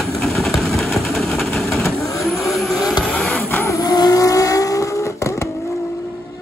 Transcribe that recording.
(no speech)